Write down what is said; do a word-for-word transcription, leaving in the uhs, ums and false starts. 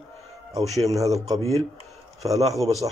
أو شيء من هذا القبيل. فلاحظوا بس.